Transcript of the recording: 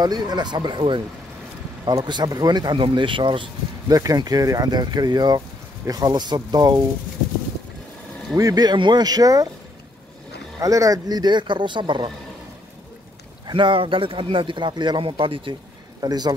على صحاب الحوانيت. Alors que صحاب الحوانيت عندهم les charges، لا كان كاري عندها كريه، يخلص الضوء ويبيع moins cher على راه اللي داير كروسه برا. حنا قالت عندنا ديك العقلية، la mentalité تاع les.